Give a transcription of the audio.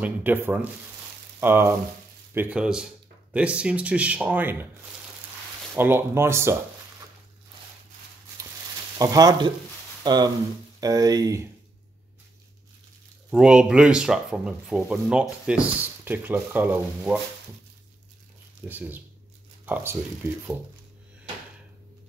Different, because this seems to shine a lot nicer. I've had a royal blue strap from him before, but not this particular color. What? This is absolutely beautiful.